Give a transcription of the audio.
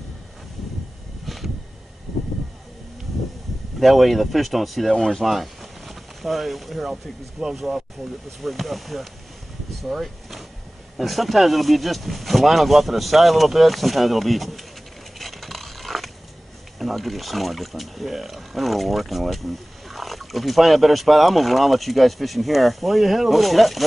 That way the fish don't see that orange line. All right, here, I'll take these gloves off. We'll get this rigged up here. Sorry. And sometimes it'll be just, the line will go off to the side a little bit. Sometimes it'll be, and I'll give you some more different. Yeah. Whatever we're working with. And if you find a better spot, I'll move around, let you guys fish in here. Well, you had a little. Oh, see that?